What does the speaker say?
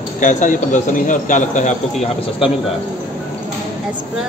कैसा ये प्रदर्शनी है और क्या लगता है आपको कि यहाँ पे सस्ता मिल रहा है?